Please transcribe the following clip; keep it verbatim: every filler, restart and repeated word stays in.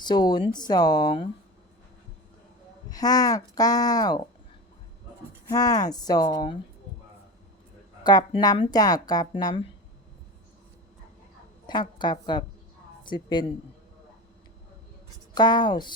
ศูนย์สอง ห้าเก้า ห้าสอง กลับน้ำจากกลับน้ำ ถ้ากลับกับ จะเป็น เก้า